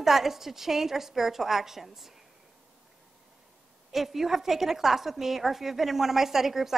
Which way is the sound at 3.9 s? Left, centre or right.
Centre.